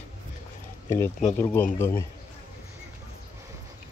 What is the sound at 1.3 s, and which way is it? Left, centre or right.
Speech, centre.